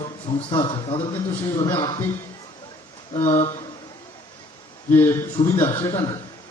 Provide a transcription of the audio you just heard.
সংস্থা আছে, তাদের কিন্তু সেইভাবে আর্থিক যে সুবিধা সেটা নেই।